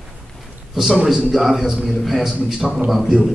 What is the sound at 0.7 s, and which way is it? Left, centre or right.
A man's voice, centre.